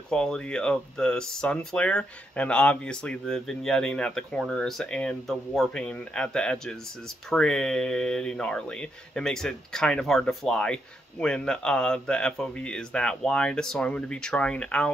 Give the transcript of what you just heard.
Quality of the Sunflare, and obviously the vignetting at the corners and the warping at the edges is pretty gnarly. It makes it kind of hard to fly when the FOV is that wide. So I'm going to be trying out